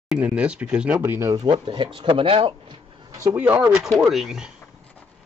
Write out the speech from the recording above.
In this because nobody knows what the heck's coming out. So we are recording.